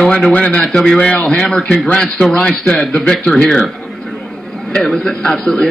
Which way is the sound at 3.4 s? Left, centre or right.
Centre.